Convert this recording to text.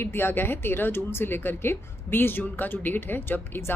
दिया गया है 13 जून से लेकर के 20 जून का जो डेट है जब एग्जाम।